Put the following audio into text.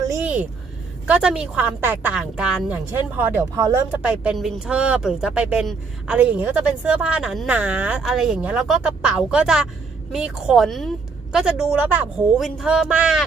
ก็จะมีความแตกต่างกัน อย่างเช่นพอเดี๋ยวพอเริ่มจะไปเป็น winter หรือจะไปเป็นอะไรอย่างเงี้ยก็จะเป็นเสื้อผ้าหนาๆอะไรอย่างเงี้ยแล้วก็กระเป๋าก็จะมีขน ก็จะดูแล้วแบบโห winter มาก